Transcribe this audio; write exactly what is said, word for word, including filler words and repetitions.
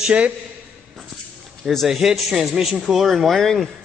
Shape. There's a hitch, transmission cooler, and wiring.